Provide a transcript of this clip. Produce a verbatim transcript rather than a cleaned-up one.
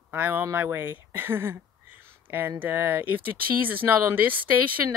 I'm on my way. And uh, if the cheese is not on this station,